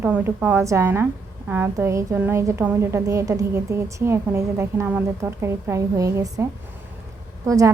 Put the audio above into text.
Tomato পাওয়া যায় না, তো এই জন্য এই যে টমেটোটা দিয়ে এটা ঢেকে দিয়েছি। এখন এই যে দেখেন আমাদের তরকারি প্রায় হয়ে গেছে। তো যারা